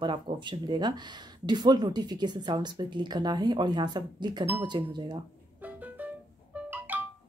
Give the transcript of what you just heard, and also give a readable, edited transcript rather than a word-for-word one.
पर आपको ऑप्शन मिलेगा default notification sounds पर क्लिक करना है और यहाँ से आपको क्लिक करना है, वो चेंज हो जाएगा।